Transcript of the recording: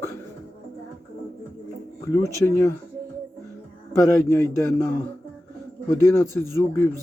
Включення. Передня йде на 11 зубів.